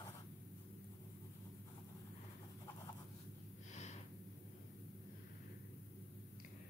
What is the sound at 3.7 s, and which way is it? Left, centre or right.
Snort, left.